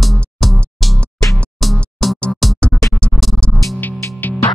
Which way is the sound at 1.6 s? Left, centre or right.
Centre.